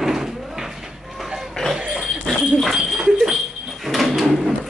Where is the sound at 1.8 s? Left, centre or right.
Right.